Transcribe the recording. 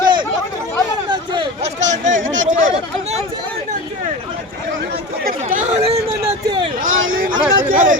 என்னாச்சு? என்னாச்சு? ஸ்டாலின் என்னாச்சு?